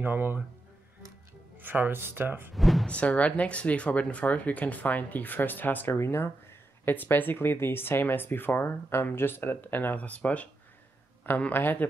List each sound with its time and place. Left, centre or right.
0.0 s speech: right
1.6 s speech: right
2.5 s speech: centre
2.9 s speech: centre